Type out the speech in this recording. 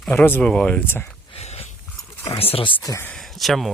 Розвиваються. Ось росте. Чому?